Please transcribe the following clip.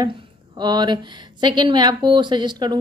और सेकंड मैं आपको सजेस्ट करूँगी।